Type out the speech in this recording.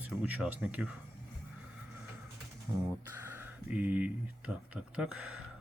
Учасників. От. І так.